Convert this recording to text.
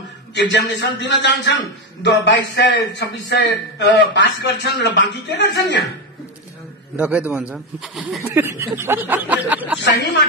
Examination दिन जान्छन्, 2200 2600 pass गर्छन् र बाँकी के गर्छन् यहाँ? डकैत भन्छन्। सहीमा।